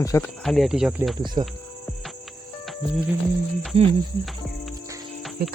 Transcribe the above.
શક આ ડેટી શક ડેટું છે.